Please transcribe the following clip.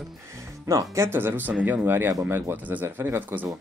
Na, 2024 januárjában megvolt az 1000 feliratkozó.